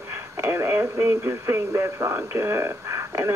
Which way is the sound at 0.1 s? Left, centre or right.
Right.